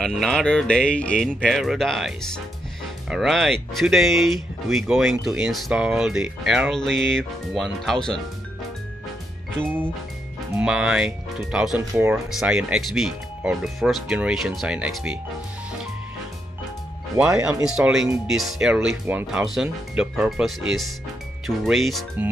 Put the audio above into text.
Another day in paradise. Alright, today we're going to install the Airlift 1000 to my 2004 Scion XB, or the first generation Scion XB. Why I'm installing this Airlift 1000? The purpose is to raise